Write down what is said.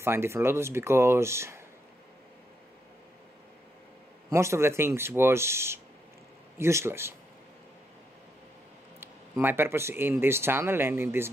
Find different loadouts because most of the things was useless. My purpose in this channel and in this